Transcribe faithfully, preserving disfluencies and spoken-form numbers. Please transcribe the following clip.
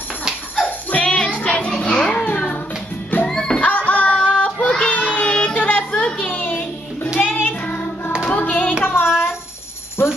Change, change. Uh oh, Boogie, do that boogie. Jenny, boogie, come on.